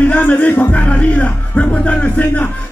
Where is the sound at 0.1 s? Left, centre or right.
Left.